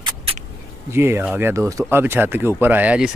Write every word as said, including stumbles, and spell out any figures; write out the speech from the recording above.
ये आ गया दोस्तों, अब छत के ऊपर आया जिसे।